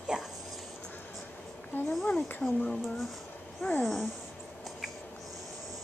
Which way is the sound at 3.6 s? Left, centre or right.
Left.